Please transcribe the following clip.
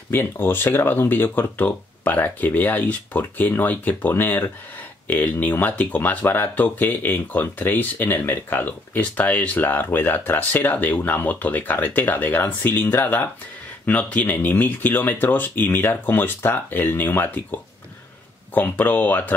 Bien, os he grabado un vídeo corto para que veáis por qué no hay que poner el neumático más barato que encontréis en el mercado. Esta es la rueda trasera de una moto de carretera de gran cilindrada, no tiene ni 1000 kilómetros y mirar cómo está el neumático. Compró a